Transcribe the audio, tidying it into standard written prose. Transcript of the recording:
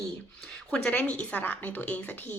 คุณจะได้มีอิสระในตัวเองสักที